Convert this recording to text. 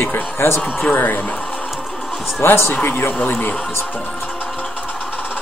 Secret has a computer area map. This last secret you don't really need at this point.